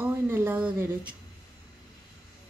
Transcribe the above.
O en el lado derecho.